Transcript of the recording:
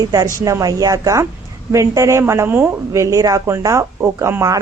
దర్శనం అయ్యాక వెంటనే మనము వెళ్ళి రాకుండా ఒక మాడ.